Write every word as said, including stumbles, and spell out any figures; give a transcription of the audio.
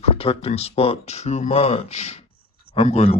Protecting Spot too much. I'm going to